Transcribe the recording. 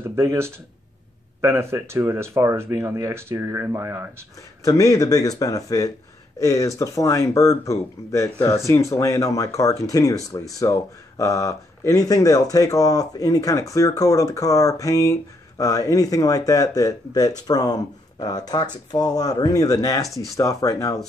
The biggest benefit to it as far as being on the exterior in my eyes. To me, the biggest benefit is the flying bird poop that seems to land on my car continuously. So anything they'll take off, any kind of clear coat on the car, paint, anything like that that's from toxic fallout or any of the nasty stuff right now.